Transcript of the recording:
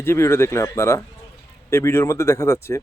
এই যে ভিডিওটা দেখলেন আপনারা, এই ভিডিওর মধ্যে দেখা যাচ্ছে।